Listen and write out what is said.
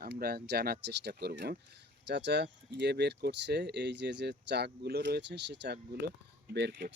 আমরা জানার চেষ্টা করব। চাচা ইয়ে বের করছে, এই যে যে চাকগুলো রয়েছে সে চাকগুলো বের করছে।